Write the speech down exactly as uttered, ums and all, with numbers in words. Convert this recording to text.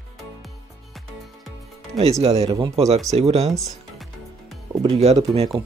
Então é isso, galera. Vamos pousar com segurança. Obrigado por me acompanhar.